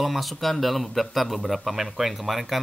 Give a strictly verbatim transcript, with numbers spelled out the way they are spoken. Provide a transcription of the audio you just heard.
Masukkan dalam daftar beberapa meme coin. Kemarin kan.